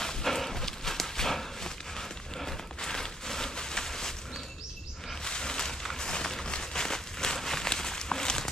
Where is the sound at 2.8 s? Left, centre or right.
Centre.